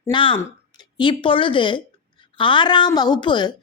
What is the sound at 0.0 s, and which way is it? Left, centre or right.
A woman's voice, left.